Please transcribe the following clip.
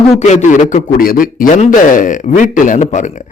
ராகு கேது இருக்கக்கூடியது எந்த வீட்டிலன்னு பாருங்க.